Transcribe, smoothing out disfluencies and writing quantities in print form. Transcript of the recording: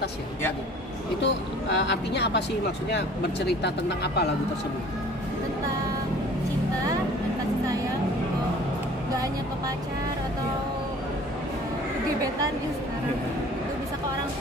Ya. Itu artinya apa sih, maksudnya bercerita tentang apa lagu tersebut? Tentang cinta dan kasih sayang untuk gak hanya ke pacar atau gebetan ya sekarang, itu bisa ke orang.